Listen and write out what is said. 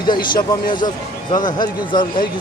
Bir de iş yapamayacağız. Zaten her gün.